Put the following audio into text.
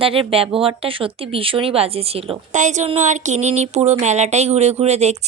ব্যবহারটা সত্যি ভীষণই বাজে ছিল, তাই জন্য আর কিনিনি। পুরো মেলাটাই ঘুরে ঘুরে দেখছি।